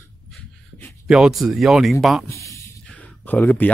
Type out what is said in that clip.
标致108和那个比亚。